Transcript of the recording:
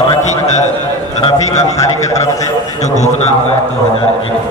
रफीक अंसारी की तरफ से जो घोषणा हुआ है 2001।